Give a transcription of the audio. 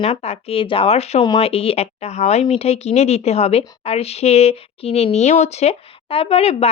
না, তাকে যাওয়ার সময় এই একটা হাওয়াই মিঠাই কিনে দিতে হবে, আর সে কিনে নিয়েওছে। তারপরে।